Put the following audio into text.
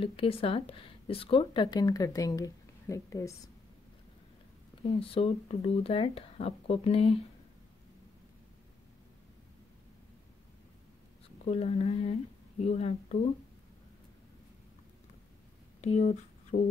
के साथ इसको टक इन कर देंगे like this. So to do that आपको अपने इसको लाना है, you have to your.